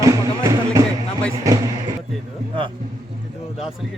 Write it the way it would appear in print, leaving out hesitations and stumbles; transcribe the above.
ಗಮನಕ್ಕೆ ತರಲಿಕ್ಕೆ ನಾನು ಬಯಸ್ತೇನೆ. ಇದು ದಾಸರಿಗೆ.